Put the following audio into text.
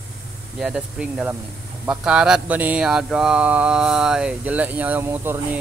Dia ada spring dalam ni. Bakarat bah ni, adai, jeleknya motor ni.